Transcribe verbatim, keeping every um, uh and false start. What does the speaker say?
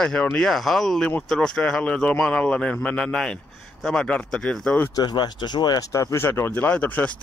Aihe on jäähalli, mutta koska jäähalli on tuolla maan alla, niin mennään näin. Tämä kartta kertoo yhteisväestösuojasta ja pysäköintilaitoksesta.